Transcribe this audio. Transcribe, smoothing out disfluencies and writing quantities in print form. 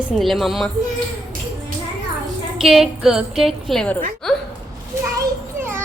చేసిందిలే మా అమ్మ. Cake flavour.